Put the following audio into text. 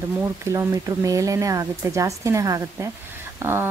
3 kilometre ಮೇಲೇ ಆಗುತ್ತೆ, ಜಾಸ್ತಿನೇ ಆಗುತ್ತೆ.